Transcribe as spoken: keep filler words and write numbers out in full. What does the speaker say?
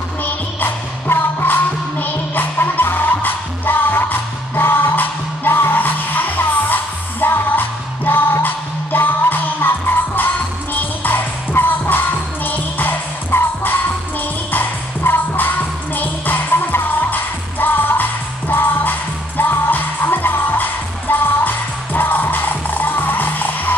Mini skirt, pom pom, mini skirt. I'm a doll, doll, doll, doll. I'm a doll, doll, doll, doll. In my pom pom mini skirt, pom pom mini skirt, pom pom mini skirt, pom pom mini skirt. I'm a doll, doll, doll, doll. I'm a doll, doll, doll, doll.